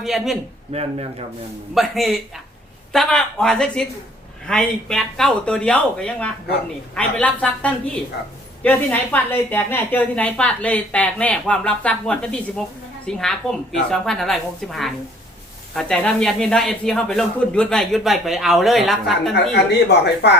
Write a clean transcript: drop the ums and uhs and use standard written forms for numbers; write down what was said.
พี่แอดมิน แม่นแม่นครับแม่นแม่น ไม่แต่ว่าอศักดิ์สิทธิ์ให้89ตัวเดียวก็ยังว่าบนนี่ให้ไปรับทรัพย์ทันที ครับ เจอที่ไหนฟาดเลยแตกแน่ เจอที่ไหนฟาดเลยแตกแน่ความรับทรัพย์งวดวันที่ 16 สิงหาคม ปี2565นี้เข้าใจนะพี่แอดมินนะ FC เข้าไปลงทุนหยุดไว้หยุดไว้ไปเอาเลยรับทรัพย์ทันที อันนี้บอกให้ฟาด